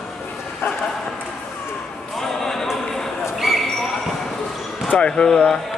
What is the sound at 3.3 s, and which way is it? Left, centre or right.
Basketball bounce, centre.